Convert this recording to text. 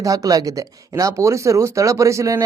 ದಾಖಲಾಗಿದೆ. ಇನ್ನು ಪೊಲೀಸರು ಸ್ಥಳ ಪರಿಶೀಲನೆ.